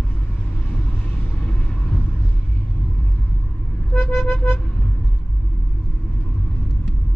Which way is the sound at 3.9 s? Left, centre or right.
Left.